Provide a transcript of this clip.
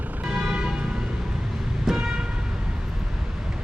(no speech)